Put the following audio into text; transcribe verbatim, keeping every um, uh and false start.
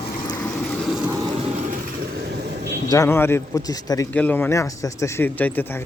জানুয়ারির পঁচিশ তারিখ গেল মানে আস্তে আস্তে শীত যাইতে থাকে।